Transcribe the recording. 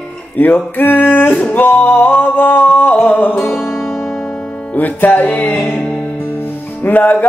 欲望を歌い流。